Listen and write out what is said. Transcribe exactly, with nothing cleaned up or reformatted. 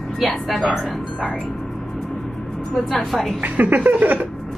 Yes, that makes Sorry. sense. Sorry. Let's not fight.